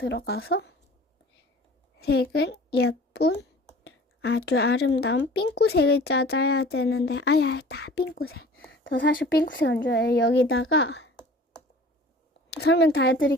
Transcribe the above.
들어가서 색은 예쁜 아주 아름다운 핑크색을 짜줘야 되는데, 아야, 다 핑크색. 저 사실 핑크색 안 좋아해요. 여기다가 설명 다 해드릴게요.